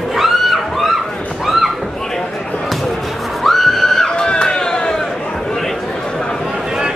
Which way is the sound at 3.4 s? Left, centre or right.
Centre.